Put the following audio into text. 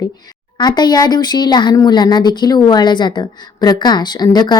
आता या दिवशी लहान मुलांना देखील ओवाळलं जातं. प्रकाश अंधकार.